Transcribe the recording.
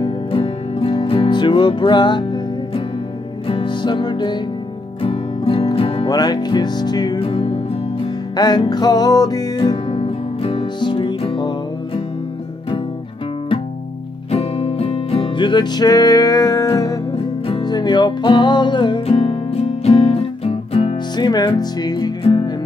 To a bright summer day when I kissed you and called you sweetheart? Do the chairs in your parlor seem empty?